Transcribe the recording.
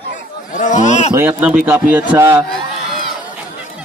और प्रयत्न भी काफी अच्छा।